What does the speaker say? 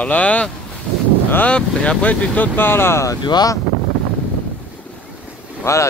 Là, hop, et après tu sautes par là, tu vois? Voilà.